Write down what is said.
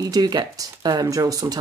You do get drills sometimes.